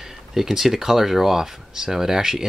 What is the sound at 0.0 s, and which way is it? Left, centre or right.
Speech, centre.